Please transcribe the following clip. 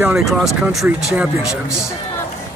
County Cross Country Championships.